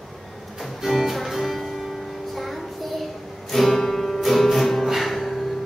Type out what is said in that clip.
3 4